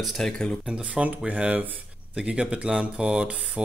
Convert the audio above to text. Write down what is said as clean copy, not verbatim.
Let's take a look. In the front we have the gigabit LAN port.